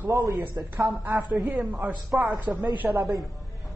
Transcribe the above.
Klolius that come after him are sparks of Moshe Rabbeinu.